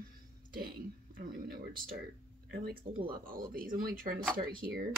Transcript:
Dang, I don't even know where to start. I like love all of these. I'm like trying to start here.